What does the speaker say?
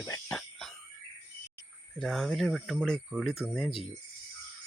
വെട്ട. രാവിലെ വെട്ടുമ്പോൾ ഈ കിളി തിന്നുകയും ചെയ്യും.